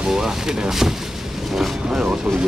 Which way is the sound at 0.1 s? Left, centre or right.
Centre.